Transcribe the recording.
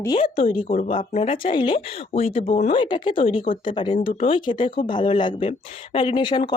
দিয়ে তৈরি করব। আপনারা চাইলে উইথ বোনও এটাকে তৈরি করতে পারেন, দুটোই খেতে খুব ভালো লাগবে। ম্যারিনেশন।